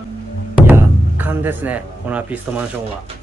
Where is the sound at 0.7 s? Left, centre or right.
Centre.